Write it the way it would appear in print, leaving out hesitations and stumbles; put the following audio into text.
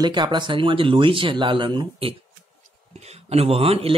એટલે કે આપણા શરીરમાં જે લોહી છે લાલ રંગનું એ, અને વહન એટલે